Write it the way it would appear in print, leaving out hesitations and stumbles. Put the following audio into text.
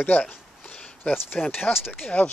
Like that. That's fantastic.